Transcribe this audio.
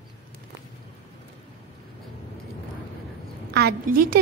Add little.